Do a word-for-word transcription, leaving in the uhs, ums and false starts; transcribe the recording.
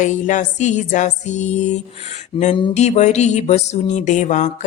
कैलासी जासी. नंदीवरी बसुनी देवा.